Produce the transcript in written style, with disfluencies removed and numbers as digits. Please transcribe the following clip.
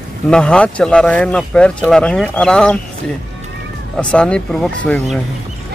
न हाथ चला रहे हैं न पैर चला रहे हैं, आराम से आसानी पूर्वक सोए हुए हैं।